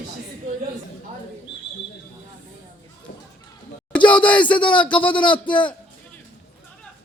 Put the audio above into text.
Hoca o da enseden kafadan attı.